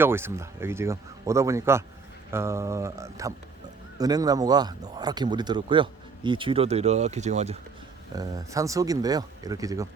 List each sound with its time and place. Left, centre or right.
0.0 s speech: centre; by 7.6 s right
8.1 s speech: centre